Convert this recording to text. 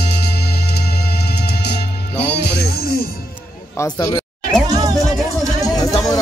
No, hombre. Hasta me... Estamos.